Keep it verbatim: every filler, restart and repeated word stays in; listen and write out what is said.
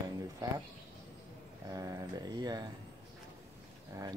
Người Pháp à, để à,